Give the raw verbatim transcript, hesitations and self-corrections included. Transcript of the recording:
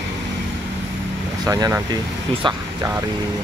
Biasanya nanti susah cari.